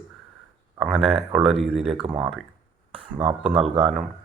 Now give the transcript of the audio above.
അങ്ങനെ ഉള്ള രീതിയിലേക്ക് മാറി. മാപ്പ് നൽകാനും.